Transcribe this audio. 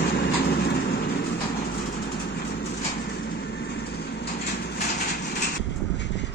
(no speech)